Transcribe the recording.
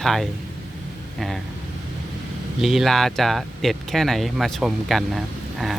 ทย ลีลาจะเด็ดแค่ไหนมาชมกันนะ